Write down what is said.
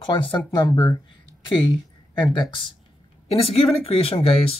Constant number k and x. In this given equation, guys,